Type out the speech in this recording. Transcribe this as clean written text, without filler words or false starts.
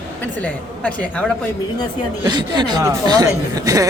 മനസ്സിലായോ? പക്ഷെ അവിടെ പോയി മിഴുങ്ങസിയാന്ന് ഇരിക്കാനാണെങ്കിൽ പോവല്ലേ.